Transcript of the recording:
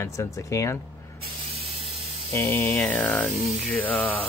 Cents a can. And